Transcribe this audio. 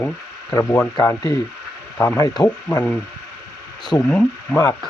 กระบวนการที่ทำให้ทุกข์มัน สุมมาก